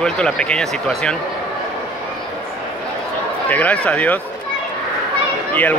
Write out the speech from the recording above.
Resuelto la pequeña situación, que gracias a Dios y al